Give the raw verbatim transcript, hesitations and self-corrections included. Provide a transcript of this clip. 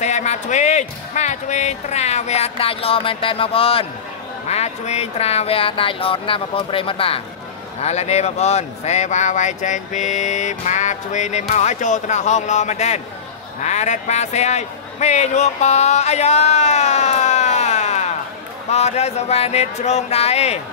ឲ្យមកឆ្វេង មកឆ្វេងត្រាវែដាច់ល្អមែនតើបងប្អូន មកឆ្វេងត្រាវែដាច់ល្អណាស់បងប្អូនប្រិយមិត្តបាទ។ ហើយឡើយនេះបងប្អូន សេវាវាយចេញពីមកឆ្វេងនេះមកឲ្យចូលថ្នាក់ហងល្អមែនតើ ណារ៉ាត់ប៉ាសេឲ្យមេញួងបអាយ៉ាបទៅសវ៉ានិតជ្រងដៃ។